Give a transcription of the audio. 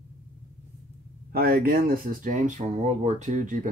Hi again, this is James from World War II Jeep.